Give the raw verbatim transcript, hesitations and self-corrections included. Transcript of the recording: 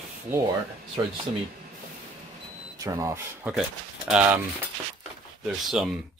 Floor. Sorry, just let me turn off. Okay. Um, there's some